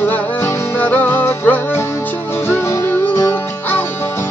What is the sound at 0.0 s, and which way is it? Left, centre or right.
Music, left.